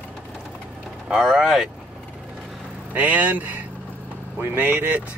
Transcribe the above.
All right, and we made it.